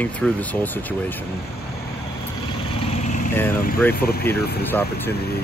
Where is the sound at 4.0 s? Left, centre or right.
Left.